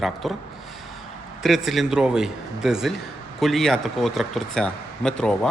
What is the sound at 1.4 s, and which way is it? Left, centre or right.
A man's voice, centre.